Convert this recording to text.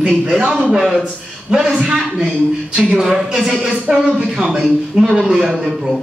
People. In other words, what is happening to Europe is it is all becoming more neoliberal.